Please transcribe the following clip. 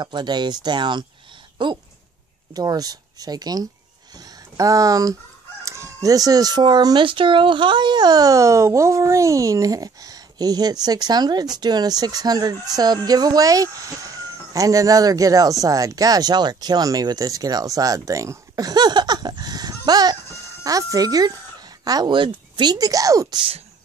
Couple of days down. Ooh, door's shaking. This is for Mr. Ohio Wolverine. He hit 600, doing a 600 sub giveaway. And another get outside. Gosh, y'all are killing me with this get outside thing. But I figured I would feed the goats.